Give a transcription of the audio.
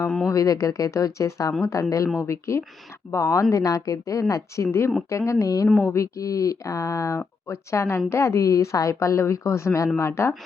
Movie దగ్గరికి అయితే వచ్చేసాము, తండేల్ మూవీకి. బాగుంది, నాకైతే నచ్చింది. ముఖ్యంగా నేను మూవీకి వచ్చానంటే అది సాయి పల్లవి కోసమే అనమాట.